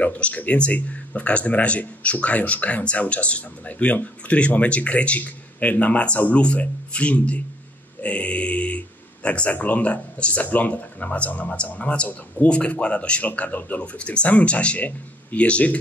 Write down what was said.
Troszkę więcej. No w każdym razie szukają, szukają, cały czas coś tam wynajdują. W którymś momencie Krecik namacał lufę flinty. Tak zagląda, znaczy zagląda, tak namacał, namacał, namacał, to główkę wkłada do środka, do lufy. W tym samym czasie Jerzyk